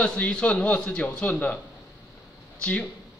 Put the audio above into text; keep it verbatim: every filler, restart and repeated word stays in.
二十一寸或十九寸的，几。